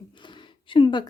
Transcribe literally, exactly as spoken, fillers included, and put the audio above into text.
Şimdi bakın.